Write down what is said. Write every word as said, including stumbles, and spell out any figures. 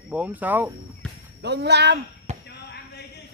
Bốn sáu. Đừng làm.